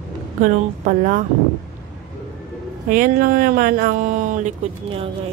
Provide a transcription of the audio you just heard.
Ganun pala. Ayan lang naman ang likod niya, guys.